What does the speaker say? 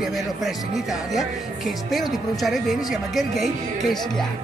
Di averlo presto in Italia, che spero di pronunciare bene, si chiama Gergely Kislyak.